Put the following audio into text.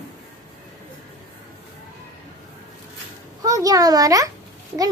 हो गया हमारा।